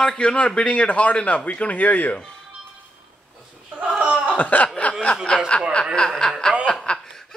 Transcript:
Mark, you're not beating it hard enough. We couldn't hear you. This is the best part right here. Right here. Oh.